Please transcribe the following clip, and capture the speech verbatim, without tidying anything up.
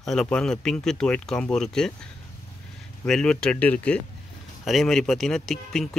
அதில் பாருங்கள், pink with white combo இருக்குது, வெல்வெட் ரெட் இருக்குது. அதே மாதிரி பார்த்தீங்கன்னா திக் பிங்க்.